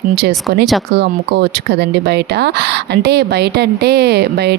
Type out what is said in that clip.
చేసుకొని చక్కగా అమ్ముకోవచ్చు కదండి బయట. అంటే బయట.